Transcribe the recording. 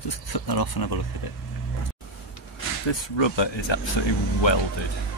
Just cut that off and have a look at it. This rubber is absolutely welded.